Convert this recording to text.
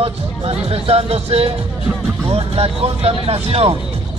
Manifestándose por la contaminación.